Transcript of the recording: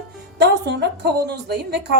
Daha sonra kavanozlayın ve